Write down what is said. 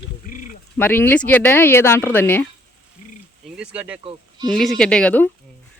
మరి ఇంగ్లీష్ గడ్డ ఏదో అంటారు దాన్ని. ఇంగ్లీష్ గడ్డ ఎక్కువ. ఇంగ్లీష్ గడ్డే కాదు.